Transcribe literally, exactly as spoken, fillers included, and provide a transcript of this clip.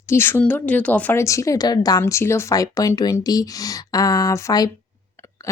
কি সুন্দর, যেহেতু অফারে ছিল, এটার দাম ছিল five point twenty five.